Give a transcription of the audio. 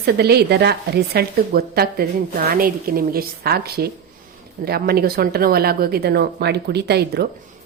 ದಿವಸದಲ್ಲೇ ಇದರ ರಿಸಲ್ಟ್ ಗೊತ್ತಾಗ್ತದೆ. ನಾನೇ ಇದಕ್ಕೆ ನಿಮಗೆ ಸಾಕ್ಷಿ. ಅಂದರೆ ಅಮ್ಮನಿಗೆ ಸೊಂಟ ನೋವೆಲ್ಲ ಆಗುವಾಗ ಇದನ್ನು ಮಾಡಿ ಕುಡಿತಾ ಇದ್ರು.